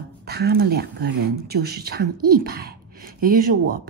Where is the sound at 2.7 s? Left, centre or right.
Right.